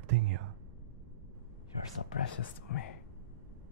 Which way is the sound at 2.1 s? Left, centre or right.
Left.